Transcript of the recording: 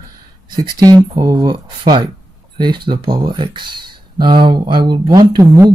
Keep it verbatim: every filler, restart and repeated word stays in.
sixteen over five raised to the power x. Now I would want to move